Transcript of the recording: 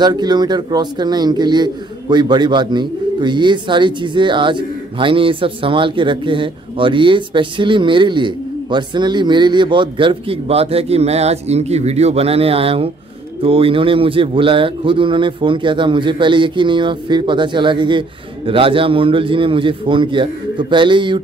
1000 kilometre cross करना इनके लिए कोई बड़ी बात नहीं। तो ये सारी चीज़ें आज भाई ने ये सब संभाल के रखे हैं और ये स्पेशली मेरे लिए, पर्सनली मेरे लिए बहुत गर्व की बात है कि मैं आज इनकी वीडियो बनाने आया हूँ। तो इन्होंने मुझे बुलाया, खुद उन्होंने फ़ोन किया था, मुझे पहले यकीन नहीं हुआ, फिर पता चला कि राजा मंडल जी ने मुझे फ़ोन किया। तो पहले।